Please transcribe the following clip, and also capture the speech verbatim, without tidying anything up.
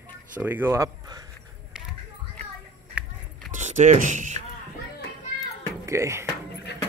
So we go up the stairs. Okay.